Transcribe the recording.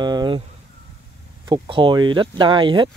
Phục hồi đất đai hết.